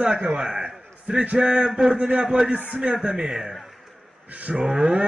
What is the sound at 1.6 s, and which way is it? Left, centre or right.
Speech, centre.